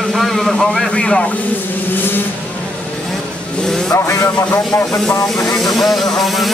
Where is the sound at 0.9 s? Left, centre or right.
Centre.